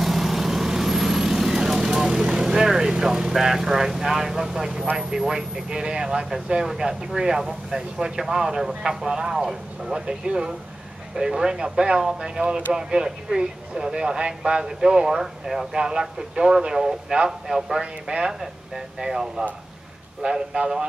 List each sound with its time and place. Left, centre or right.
0.0 s vehicle: centre
4.9 s a man's voice: centre